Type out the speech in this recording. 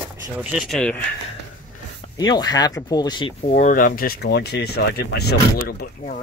So just to, you don't have to pull the seat forward, I'm just going to, so I give myself a little bit more